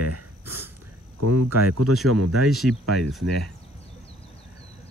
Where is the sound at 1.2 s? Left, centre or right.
Right.